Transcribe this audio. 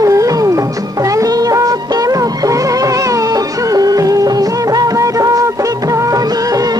कलियों के मुखड़े चूमे, भंवरों की टोली।